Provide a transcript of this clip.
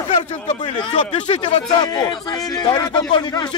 Харченко были. Все, пишите в отставку. Товарищ полковник, пишите.